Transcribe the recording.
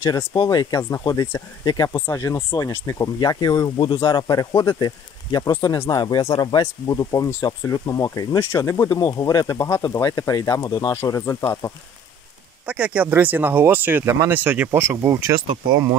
Через поле, яке знаходиться, яке посаджено соняшником. Як я його буду зараз переходити, я просто не знаю, бо я зараз весь буду повністю абсолютно мокрий. Ну що, не будемо говорити багато, давайте перейдемо до нашого результату. Так як я, друзі, наголошую, для мене сьогодні пошук був чисто по